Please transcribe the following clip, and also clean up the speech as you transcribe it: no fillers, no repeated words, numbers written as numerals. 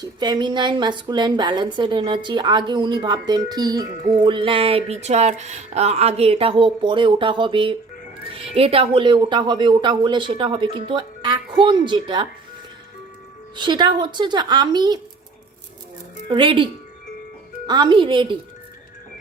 Feminine masculine ব্যালেন্সের energy. আগে উনি ভাবতেন ঠিক ভুল, ন্যায় বিচার, আগে এটা হোক পরে ওটা হবে, এটা হলে ওটা হবে, ওটা হলে সেটা হবে। কিন্তু এখন যেটা, সেটা হচ্ছে যে আমি রেডি, আমি রেডি।